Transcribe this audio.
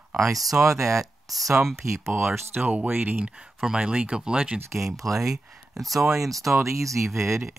I saw that some people are still waiting for my League of Legends gameplay, and so I installed EzVid